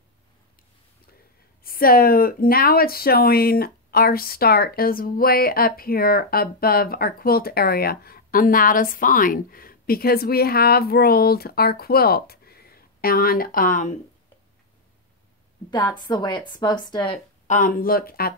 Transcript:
So now it's showing our start is way up here above our quilt area, and that is fine because we have rolled our quilt, and that's the way it's supposed to look at.